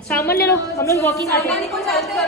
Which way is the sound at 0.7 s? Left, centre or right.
Centre.